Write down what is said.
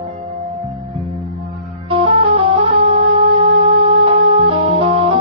(no speech)